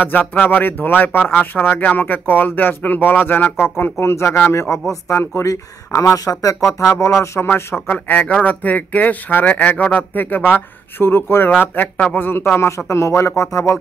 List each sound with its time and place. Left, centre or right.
0.0 s speech: left
7.7 s speech: left